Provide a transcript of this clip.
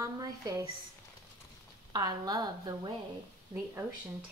On my face. I love the way the ocean.